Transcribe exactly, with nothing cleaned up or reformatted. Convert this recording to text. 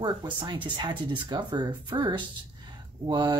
Work, what scientists had to discover first was